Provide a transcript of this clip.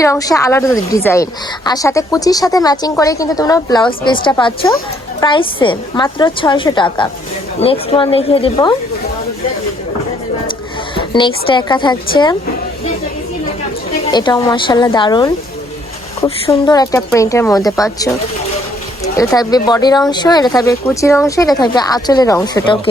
অংশে আলাদা ডিজাইন, আর সাথে কুচির সাথে ম্যাচিং করে কিন্তু তোমরা ব্লাউজ পিসটা পাচ্ছ। প্রাইস সেম, মাত্র 600 টাকা। নেক্সট ওয়ান দেখিয়ে দিব। নেক্সট একটা থাকছে, এটাও মাশাআল্লাহ দারুণ, খুব সুন্দর একটা প্রিন্টের মধ্যে পাচ্ছ। এটা থাকবে বডির অংশ, এটা থাকবে কুচির অংশ, এটা থাকবে আঁচলের অংশটাও।